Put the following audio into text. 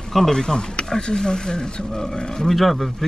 Come, baby, come. I just not feeling too well right now. Let me drive, baby, please.